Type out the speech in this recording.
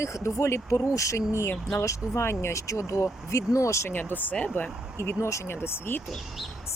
Доволі порушені налаштування щодо відношення до себе і відношення до світу.